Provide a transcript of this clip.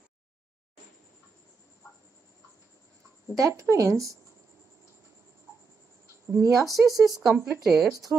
That means meiosis is completed through